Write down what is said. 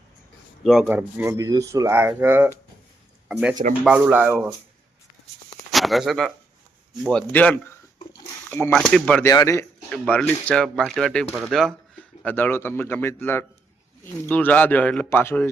જો ઘરમાં બીજું શું લાવ્યો છે? આ મેચ રમવાનું લાવ્યો. અરે છે ને બોધ્યો ને, એમાં માટી ભરી દેવાની, ભરેલી જ છે, માટી વાટી ભરી દેવા. આ દડો તમે ગમે એટલા દૂર જવા દો એટલે પાછો.